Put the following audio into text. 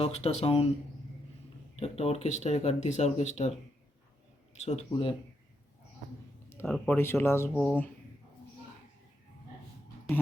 Rockstar sound, একটা orchestra record, দিশা অর্কেস্ট্রার সোদপুরের। তারপরেই চলে আসবো।